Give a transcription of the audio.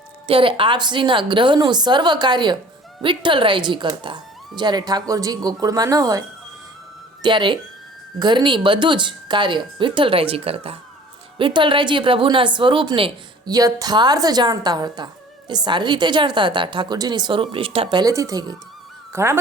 ત્યારે આપશ્રીના ગ્રહનું સર્વ કાર્ય વિઠ્ઠલરાયજી કરતા. જ્યારે ઠાકોરજી ગોકુળમાં ન હોય ત્યારે ઘરની બધું જ કાર્ય વિઠ્ઠલરાયજી કરતા. વિઠ્ઠલરાયજી પ્રભુના સ્વરૂપને યથાર્થ જાણતા હતા. એ સારી રીતે જાણતા હતા. ઠાકોરજીની સ્વરૂપ નિષ્ઠા પહેલેથી થઈ ગઈ હતી. ઘણા.